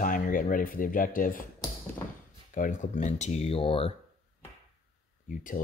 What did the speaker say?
Time you're getting ready for the objective, go ahead and clip them into your utility.